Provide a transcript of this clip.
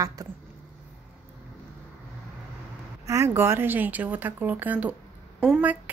Agora, gente, eu vou tá colocando uma